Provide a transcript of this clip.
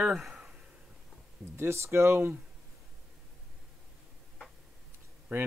Disco.